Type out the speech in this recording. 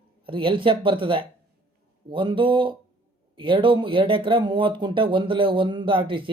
ಅದು L shape ಬರ್ತದೆ. ಒಂದು 2 ಎಕರೆ 30 ಕುಂಟೆ ಒಂದು RTC.